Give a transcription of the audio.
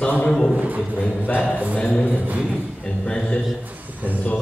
Somber mood, it brings back the memory of youth and friendship to console.